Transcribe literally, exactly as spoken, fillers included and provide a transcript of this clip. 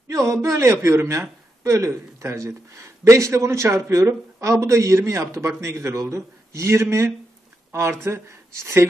Yo, böyle yapıyorum ya. Böyle tercih ettim. beş ile bunu çarpıyorum. Aa, bu da yirmi yaptı. Bak ne güzel oldu. yirmi artı.